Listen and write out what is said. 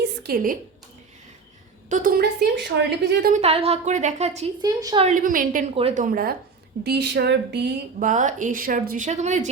স্কেলে। তো তোমরা সেম স্বরলিপি, যেহেতু আমি তাল ভাগ করে দেখাচ্ছি, সেম স্বরলিপি মেনটেন করে তোমরা D sharp D বা এ sharp G sharp তোমাদের।